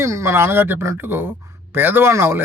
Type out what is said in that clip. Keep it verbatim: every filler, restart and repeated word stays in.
మా నాన్నగారు చెప్పినట్టు పేదవాడిని అవ్వలేదు.